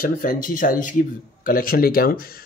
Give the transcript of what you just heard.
Fancy saris की collection लेके आया हूँ।